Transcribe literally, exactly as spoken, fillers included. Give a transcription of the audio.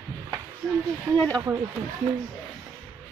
Kunyari ako yung isa.